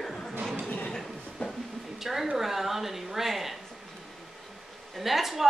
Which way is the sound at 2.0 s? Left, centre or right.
Centre.